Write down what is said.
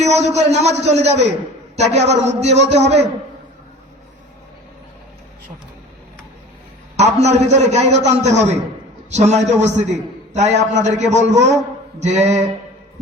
ওযু করে নামাজে চলে যাবে, তাকে আবার মুখ দিয়ে বলতে হবে? আপনার ভিতরে গায়রত আনতে হবে। সম্মানিত উপস্থিতি, তাই আপনাদেরকে বলবো যে।